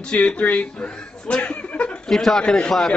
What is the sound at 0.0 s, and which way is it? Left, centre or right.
Speech, left.